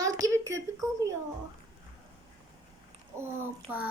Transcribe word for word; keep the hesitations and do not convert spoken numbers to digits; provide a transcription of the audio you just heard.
Gibi köpük oluyor. Hoppa.